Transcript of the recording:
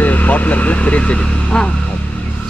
பாட்டில் இருக்குல்ல பெரிய செடி. ஆ.